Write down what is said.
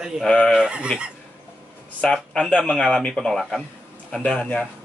Gini, saat Anda mengalami penolakan, Anda hanya